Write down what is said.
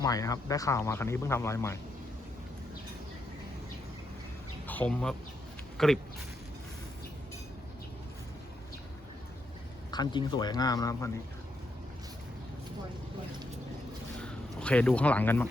ใหม่นะครับ ได้ข่าวมาคันนี้เพิ่งทำรอยใหม่ คมครับกริบ คันจริงสวยงามนะครับคันนี้ โอเคดูข้างหลังกันบ้าง